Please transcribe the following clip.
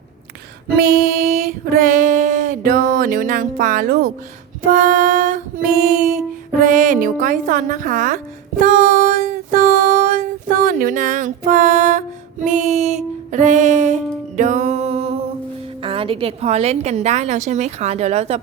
มีเร โด นิ้วนางฟาลูก ฟา มี เร นิ้วก้อยซอนนะคะ ซอนซอนซอนนิ้วนางฟา มี เร โด เด็กๆพอเล่นกันได้แล้วใช่ไหมคะ เดี๋ยวเราจะ